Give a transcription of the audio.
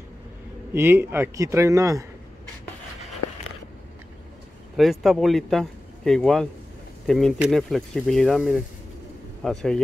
Y aquí trae esta bolita que igual también tiene flexibilidad, miren, hacia allá.